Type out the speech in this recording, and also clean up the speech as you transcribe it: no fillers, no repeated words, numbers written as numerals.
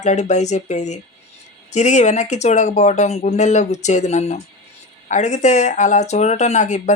By చెప్పేది. తిరిగి వెనక్కి చూడకపోవటం గుండెల్లో గుచ్చేది నన్ను. అడిగితే అలా చూడటం నాకు ఇబ్బంది.